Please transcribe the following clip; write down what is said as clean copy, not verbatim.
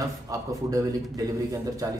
आपका food delivery के अंदर 40।